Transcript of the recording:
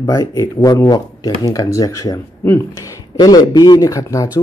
By 8 one work tiang hian kan ziak hriam. A leh B ni khat hna chu.